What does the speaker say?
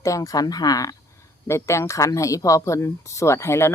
แต่งขันห้า ได้แต่งขันให้อีพ่อเพิ่นสวดให้แล้ว